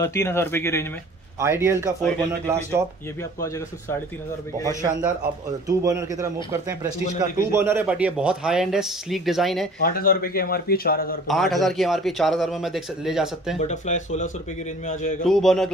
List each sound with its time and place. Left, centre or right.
0.0 s speech: centre
1.4 s speech: centre
3.3 s speech: centre
4.6 s a man's voice: centre
9.8 s a man's voice: left
11.2 s a man's voice: centre
13.6 s a man's voice: left
15.2 s a man's voice: centre